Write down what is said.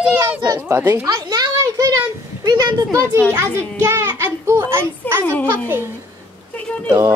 That's Buddy. Now I can remember Buddy as a girl and as a puppy.